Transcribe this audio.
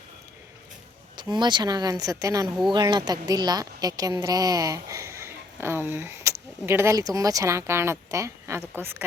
ತುಂಬ ಚೆನ್ನಾಗಿ ಅನಿಸುತ್ತೆ. ನಾನು ಹೂಗಳನ್ನ ತೆಗ್ದಿಲ್ಲ, ಯಾಕೆಂದರೆ ಗಿಡದಲ್ಲಿ ತುಂಬ ಚೆನ್ನಾಗಿ ಕಾಣುತ್ತೆ, ಅದಕ್ಕೋಸ್ಕರ.